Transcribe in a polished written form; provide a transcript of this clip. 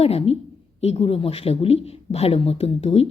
আমি এই গুঁড়ো মশলাগুলি ভালো মতন দই।